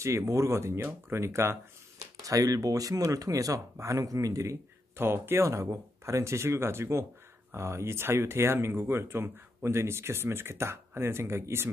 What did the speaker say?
모르거든요. 그러니까 자유일보 신문을 통해서 많은 국민들이 더 깨어나고 바른 지식을 가지고 이 자유 대한민국을 좀 온전히 지켰으면 좋겠다 하는 생각이 있습니다.